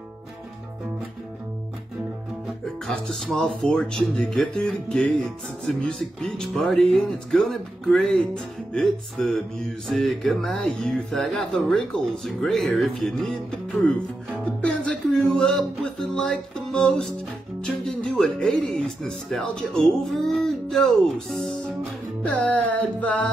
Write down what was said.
It cost a small fortune to get through the gates. It's a music beach party and it's gonna be great. It's the music of my youth. I got the wrinkles and gray hair if you need the proof. The bands I grew up with and liked the most turned into an 80s nostalgia overdose. Bad